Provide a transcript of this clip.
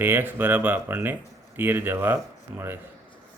X બરાબર આપણને 13 જવાબ મળે છે.